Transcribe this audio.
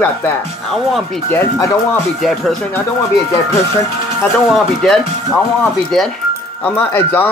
About that. I don't want to be dead. I don't want to be dead person. I don't want to be a dead person. I don't want to be dead. I don't want to be dead. I'm not a zombie.